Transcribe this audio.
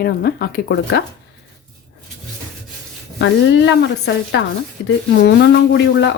ഇങ്ങനെ ഒന്ന് ആക്കി കൊടുക്കുക. നല്ല റിസൾട്ടാണ് ഇത്. മൂന്നെണ്ണം കൂടിയുള്ള.